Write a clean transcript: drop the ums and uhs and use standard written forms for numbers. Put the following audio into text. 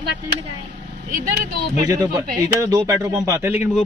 इधर दो मुझे तो इधर तो दो पेट्रोल पंप आते हैं, लेकिन मुझे।